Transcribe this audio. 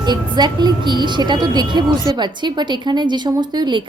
Exactly কি সেটা তো দেখে বুঝতে পারছি, বাট এখানে যে সমস্ত লেখা।